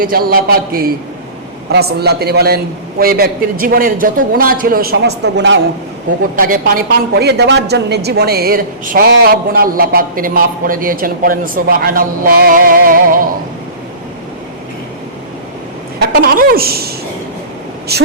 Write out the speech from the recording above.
আল্লাহ পাক কি? রাসূলুল্লাহ তিনি বলেন, ওই ব্যক্তির জীবনের যত গুনাহ ছিল সমস্ত গুনাহ কুকুরটাকে পানি পান করিয়ে দেওয়ার জন্য জীবনের সব গুনাহ আল্লাহ পাক তিনি মাফ করে দিয়েছেন। পড়েন সুবহানাল্লাহ। একটা মানুষ।